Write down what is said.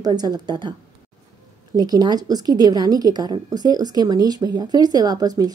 सा लगता था, लेकिन आज उसकी देवरानी के कारण उसे उसके मनीष भैया फिर से वापस मिल।